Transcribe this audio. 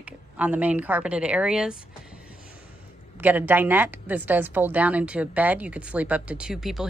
On the main carpeted areas. Got a dinette. This does fold down into a bed. You could sleep up to 2 people